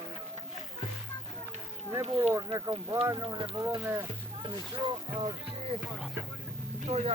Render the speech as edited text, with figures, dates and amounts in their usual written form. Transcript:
Не було ж ні комбайнів, не було нічого, а всі, хто як.